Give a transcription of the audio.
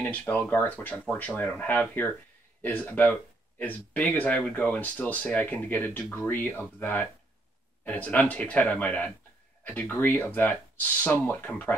Inch Belgarth, which unfortunately I don't have here, is about as big as I would go and still say I can get a degree of that, and it's an untaped head I might add, a degree of that somewhat